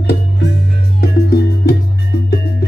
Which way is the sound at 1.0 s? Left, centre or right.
Left.